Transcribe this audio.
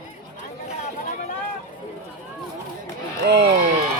Oh.